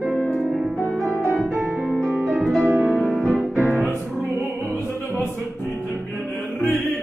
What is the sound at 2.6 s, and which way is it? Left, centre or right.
Music, right.